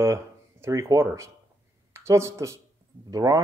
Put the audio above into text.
3/4. So it's the wrong